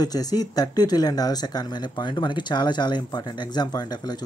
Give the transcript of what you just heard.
వచ్చేసి $30 trillion economy అనే point మనకి చాలా చాలా important exam point of వ్యూలో.